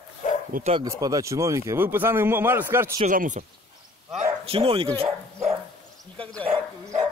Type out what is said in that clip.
Вот так, господа чиновники. Вы, пацаны, скажете, что за мусор? А? Чиновникам. Никогда.